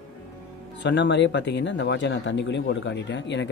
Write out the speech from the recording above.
சொன்ன மாதிரியே பார்த்தீங்கன்னா இந்த வாட்சை நான் தண்ணிக்குள்ளேயும் போட்டு காட்டிட்டேன். எனக்கு.